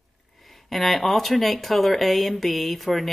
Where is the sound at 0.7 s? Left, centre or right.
Centre.